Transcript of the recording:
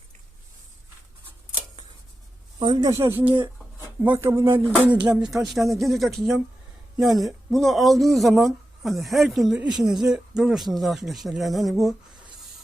Arkadaşlar şimdi matkabı ben bir deneyeceğim. Birkaç tane delik açacağım. Yani bunu aldığınız zaman hani her türlü işinizi görürsünüz arkadaşlar. Yani hani bu.